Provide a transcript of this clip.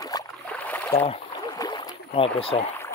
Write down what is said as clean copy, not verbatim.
Tá? Ó, pessoal.